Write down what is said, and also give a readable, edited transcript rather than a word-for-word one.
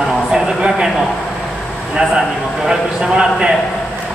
洗足学園の皆さんにも協力してもらって。